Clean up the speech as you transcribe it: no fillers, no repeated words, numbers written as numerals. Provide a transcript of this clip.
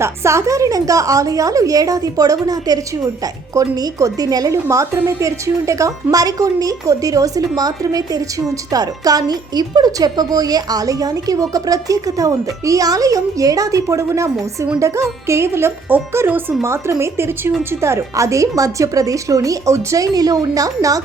సాధారణంగా ఆలయాలు ఏడాది పొడవునా తెరిచి ఉంటాయి. కొన్ని కొద్ది నెలలు మాత్రమే తెరిచి ఉండగా మరికొన్ని కొద్ది రోజులు మాత్రమే తెరిచి ఉంచుతారు. కానీ ఇప్పుడు చెప్పబోయే ఆలయానికి ఒక ప్రత్యేకత ఉంది. ఈ ఆలయం ఏడాది పొడవునా మూసి ఉండగా కేవలం ఒక్క రోజు మాత్రమే తెరిచి ఉంచుతారు. అదే మధ్యప్రదేశ్లోని ఉజ్జయినిలో ఉన్న.